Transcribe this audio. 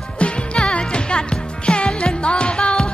อุ๊ยน่าจะกัดแค่เล่นเบาๆ